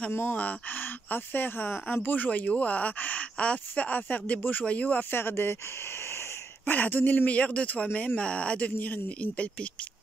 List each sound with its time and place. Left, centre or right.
0.1 s speech: left
0.4 s speech: left
5.1 s speech: left
6.6 s speech: left